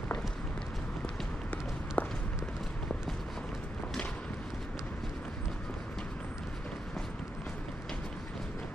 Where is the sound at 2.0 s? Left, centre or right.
Left.